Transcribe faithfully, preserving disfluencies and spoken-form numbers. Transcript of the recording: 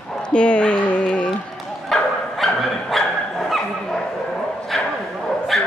Yay. Ready.